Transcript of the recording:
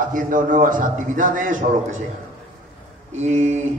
Haciendo nuevas actividades o lo que sea. Y